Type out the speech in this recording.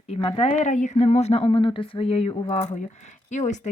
І Мадейра, їх не можна оминути своєю увагою. І ось